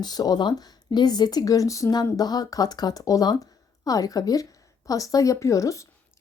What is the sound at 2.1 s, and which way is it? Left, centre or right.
Speech, left.